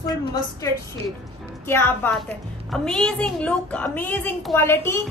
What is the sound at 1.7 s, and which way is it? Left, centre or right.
A woman's voice, centre.